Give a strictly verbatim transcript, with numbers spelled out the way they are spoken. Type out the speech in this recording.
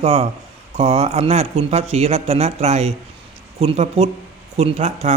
ก็ขออำนาจคุณพระศรีรัตนตรัย คุณพระพุทธ คุณพระธรรม